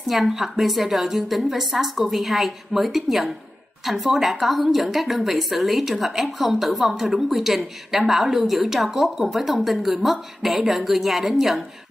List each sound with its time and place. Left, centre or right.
0.0 s a woman's voice: centre